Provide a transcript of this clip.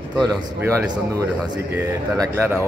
Todos los rivales son duros, así que está la clara.